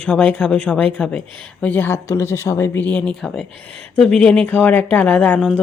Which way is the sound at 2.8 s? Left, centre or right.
Left.